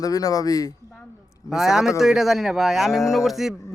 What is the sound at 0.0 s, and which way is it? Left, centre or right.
Speech, left.